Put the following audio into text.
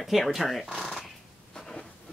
I can't return it.